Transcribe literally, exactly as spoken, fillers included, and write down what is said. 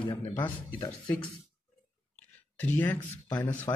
अपने पास इधर six three x minus five.